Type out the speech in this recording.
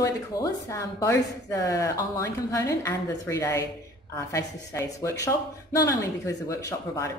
The course, both the online component and the 3-day face-to-face workshop, not only because the workshop provided